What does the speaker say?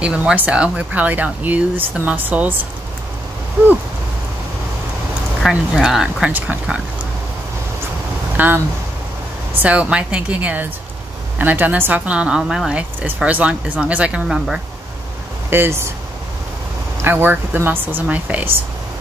Even more so, we probably don't use the muscles. Ooh. Crunch, crunch, crunch, crunch. So my thinking is, and I've done this off and on all my life, as long as I can remember, is I work the muscles in my face.